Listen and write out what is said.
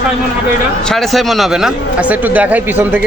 6.5 মণ হবে না? আচ্ছা একটু দেখাই পিছন থেকে।